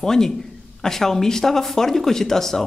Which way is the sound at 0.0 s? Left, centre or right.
Centre.